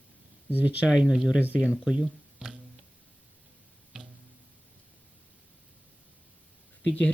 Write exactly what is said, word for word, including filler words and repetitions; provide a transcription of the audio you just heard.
звичайною резинкою. В